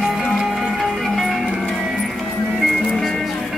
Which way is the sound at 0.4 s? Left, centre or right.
Centre.